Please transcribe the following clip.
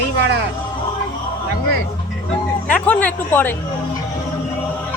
এখন না, একটু পরে।